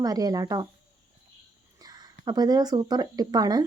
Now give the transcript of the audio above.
വരികയില്ല കേട്ടോ. അപ്പോൾ ഇതൊരു സൂപ്പർ ടിപ്പാണ്.